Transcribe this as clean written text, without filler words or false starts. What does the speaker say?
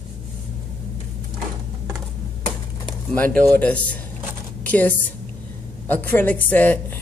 My daughter's Kiss acrylic set.